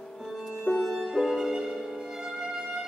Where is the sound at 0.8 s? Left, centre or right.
Centre.